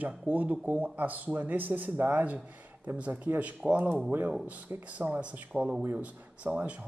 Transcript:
De acordo com a sua necessidade. Temos aqui as Color Wheels. O que que são essas Color Wheels? São as